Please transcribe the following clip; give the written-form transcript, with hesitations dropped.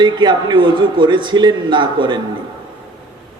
কি আপনি ওযু করেছিলেন না করেননি?